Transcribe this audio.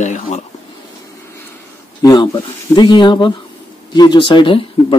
जाएगा हमारा। यहाँ पर देखिए, यहाँ पर ये जो साइड है।